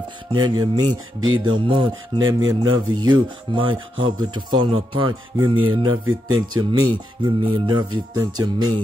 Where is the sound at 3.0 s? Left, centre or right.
Centre.